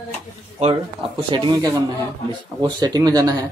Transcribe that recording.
और आपको सेटिंग में क्या करना है, आपको सेटिंग में जाना है।